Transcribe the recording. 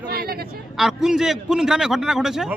আর কোন গ্রামে ঘটনা ঘটেছে?